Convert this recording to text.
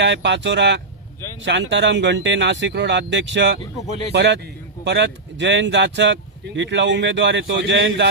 आहे पाचोरा, शांताराम घंटे नाशिक रोड अध्यक्ष, परत परत जयंत जाचक इथला उमेदवार आहे तो जयंत.